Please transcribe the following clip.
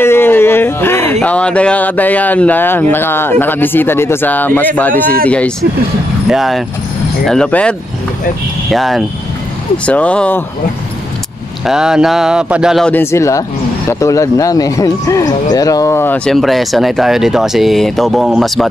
Ang mga taga-Cataingan, ayan, nakabisita dito sa Masbate City, guys. Yan. Ang lupit. Yan. So, napadalaw din sila katulad namin. Pero siyempre sanay tayo dito kasi tubong Masbate.